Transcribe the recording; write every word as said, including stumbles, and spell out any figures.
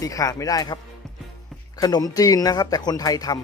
ที่ขาดไม่ได้ครับ ขนมจีนนะครับ แต่คนไทยทำ